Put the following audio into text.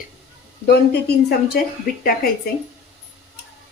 2 ते 3 चमचे बीट टाकायचे.